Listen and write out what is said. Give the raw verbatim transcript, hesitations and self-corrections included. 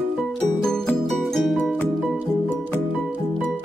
(no speech)